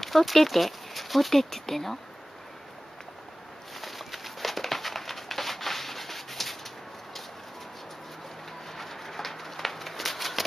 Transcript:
放ってて、放ってって言ってんの？